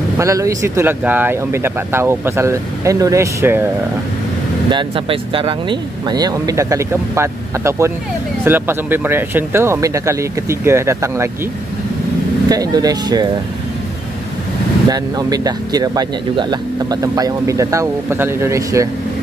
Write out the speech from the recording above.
Melalui situlah guys, Om Ben dapat tahu pasal Indonesia. Dan sampai sekarang ni, maknanya Om Ben dah kali keempat, ataupun selepas Om Ben mereaction tu, Om Ben dah kali ketiga datang lagi ke Indonesia. Dan Om Ben dah kira banyak jugalah tempat-tempat yang Om Ben dah tahu pasal Indonesia.